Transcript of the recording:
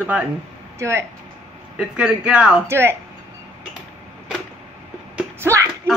The button. Do it. It's gonna go. Do it. Splat!